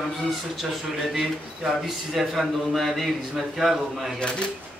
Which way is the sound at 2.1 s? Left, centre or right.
Centre.